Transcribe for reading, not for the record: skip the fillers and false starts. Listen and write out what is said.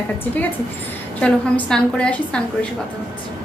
দেখাচ্ছি, ঠিক আছে? চলো আমি স্নান করে আসি, স্নান করে এসে কথা হচ্ছে।